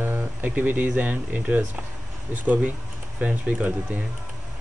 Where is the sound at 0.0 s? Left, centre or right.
Right.